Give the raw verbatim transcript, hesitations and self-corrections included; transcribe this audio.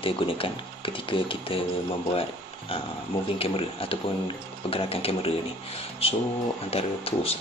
Gunakan ketika kita membuat uh, moving camera ataupun pergerakan kamera ni. So antara tools.